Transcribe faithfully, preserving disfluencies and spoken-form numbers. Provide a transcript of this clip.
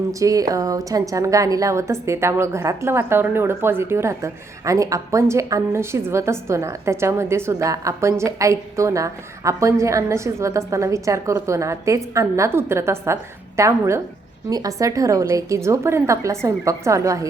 ची छान छान गाणी लावत असते, त्यामुळं घरातलं वातावरण एवढं पॉझिटिव्ह राहतं. आणि आपण जे अन्न शिजवत असतो ना, त्याच्यामध्ये सुद्धा आपण जे ऐकतो ना, आपण जे अन्न शिजवत असताना विचार करतो ना, तेच अन्नात उतरत असतात. त्यामुळं मी असं ठरवलं आहे की जोपर्यंत आपला स्वयंपाक चालू आहे.